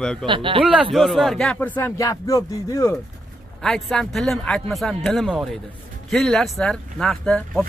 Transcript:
Xullas do'stlar, gapirsam gap ko'p deydi-yu. Aytsam tilim, aytmasam dilim og'riydi. Kelinglar sizlar narxda olib.